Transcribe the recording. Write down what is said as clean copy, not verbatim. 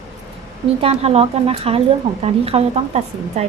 มีการทะเลาะกันนะคะ เรื่องของการที่เขาจะต้องตัดสินใจ